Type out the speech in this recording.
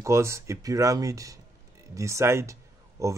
Because a pyramid, the side of